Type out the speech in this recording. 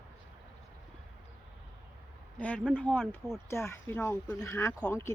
แดดมันฮ้อนโพดจ้ะพี่น้อง ไปหาของกิน